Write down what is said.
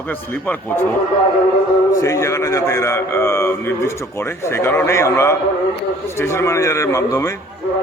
Sleeper coach হোক, সেই জায়গাটা যাতে এরা নির্দিষ্ট করে, সেই কারণেই আমরা স্টেশন ম্যানেজারের মাধ্যমে।